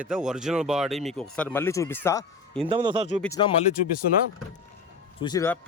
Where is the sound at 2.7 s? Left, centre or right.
Centre.